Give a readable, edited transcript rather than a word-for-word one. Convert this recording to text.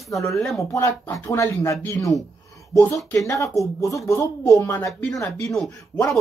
Na lolemo mpona patron alinga bino, bozokendaka, bozoboma na bino na bino wana.